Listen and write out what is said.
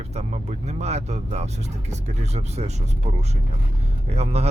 Там, мабуть, немає, то да, все ж таки, скоріш за все, що з порушенням. Я вам нагадаю,